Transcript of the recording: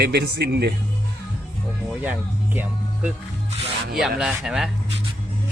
เบนซินดิ โอ้โห อย่างเกี่ยมพึก เยี่ยมเลยเห็นไหม